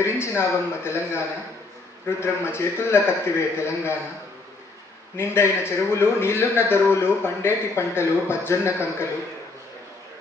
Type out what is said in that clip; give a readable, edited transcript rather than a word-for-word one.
ఎదిరించినావమ్మ తెలంగాణ, రుద్రమ్మ చేతుల్ల కత్తివే తెలంగాణ. నిండైన చెరువులు, నీళ్లున్న దొరువులు, పండేటి పంటలు, పజ్జొన్న కంకలు.